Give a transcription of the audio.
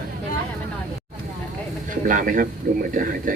คำรามไหมครับ ดูเหมือนจะหายใจ